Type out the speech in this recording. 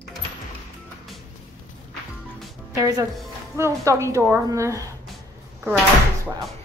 There is a little doggy door on the garage as well.